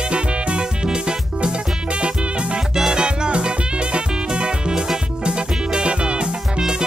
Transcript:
Itarala. Itarala.